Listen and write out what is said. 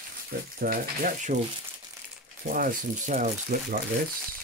But the actual pliers themselves look like this.